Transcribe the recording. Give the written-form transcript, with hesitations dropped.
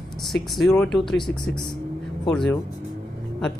60236640.